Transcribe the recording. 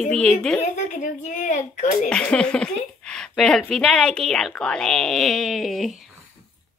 Siempre pienso que no quiero ir al cole, ¿pero qué? Pero al final hay que ir al cole.